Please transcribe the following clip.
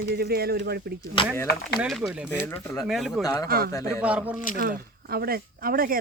ഇവിടെ ഏലം ഒരുപാട് പിടിക്കും. ഏലം മേളിൽ പോയില്ലേ? മേലോട്ടല്ല, നമുക്ക് താഴെ ഭാഗത്തല്ലേ. ഒരു പാറപ്പുറം കണ്ടില്ല. അവിടെയൊക്കെ.